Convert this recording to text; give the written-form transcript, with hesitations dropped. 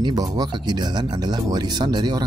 Bahwa kekidalan adalah warisan dari orang.